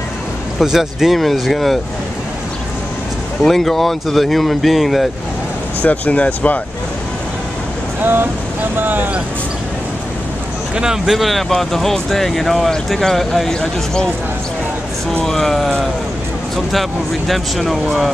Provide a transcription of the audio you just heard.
Possessed demon is gonna linger on to the human being that steps in that spot. I'm kind of ambivalent about the whole thing, you know. I think I just hope for some type of redemption or.